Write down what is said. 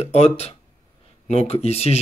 Hot. Donc ici,